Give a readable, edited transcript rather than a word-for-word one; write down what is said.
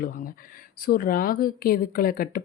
சொல்லுவாங்க. ஸோ ராகு கேதுக்களை.